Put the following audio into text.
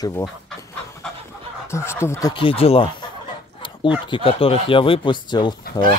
Его. Так что вот такие дела. Утки, которых я выпустил,